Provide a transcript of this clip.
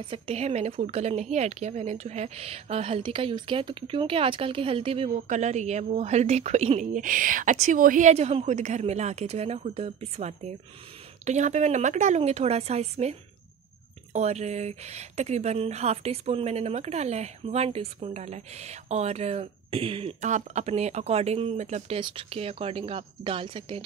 सकते हैं। मैंने फूड कलर नहीं ऐड किया, मैंने जो है हल्दी का यूज़ किया है। तो क्योंकि आजकल की हल्दी भी वो कलर ही है, वो हल्दी कोई नहीं है, अच्छी वही है जो हम खुद घर में ला के जो है ना खुद पिसवाते हैं। तो यहाँ पे मैं नमक डालूँगी थोड़ा सा इसमें, और तकरीबन हाफ़ टी स्पून मैंने नमक डाला है, 1 टीस्पून डाला है। और आप अपने अकॉर्डिंग मतलब टेस्ट के अकॉर्डिंग आप डाल सकते हैं।